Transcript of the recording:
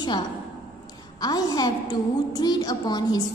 I have to tread upon his.